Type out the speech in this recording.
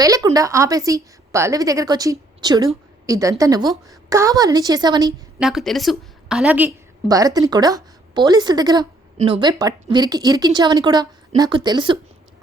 వెళ్లకుండా ఆపేసి పల్లవి దగ్గరకు వచ్చి, చూడు, ఇదంతా నువ్వు కావాలని చేశావని నాకు తెలుసు. అలాగే భరత్ని కూడా పోలీసుల దగ్గర నువ్వే ఇరికించావని కూడా నాకు తెలుసు.